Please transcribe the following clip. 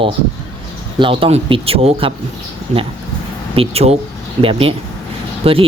เราต้องปิดโช้คครับเนี่ย ปิดโช้คแบบนี้ เพื่อที่